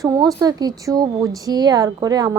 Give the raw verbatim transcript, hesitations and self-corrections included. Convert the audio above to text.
সমস্ত কিছু বুঝিয়ে আর করে।